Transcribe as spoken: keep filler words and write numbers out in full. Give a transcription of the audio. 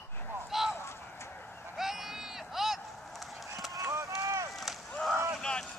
Go! Ready, hut!